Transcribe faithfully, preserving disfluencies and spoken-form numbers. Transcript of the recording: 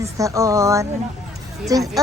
สะอ่อน จึง